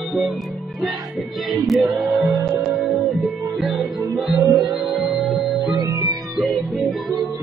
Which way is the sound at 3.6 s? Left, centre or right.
Centre.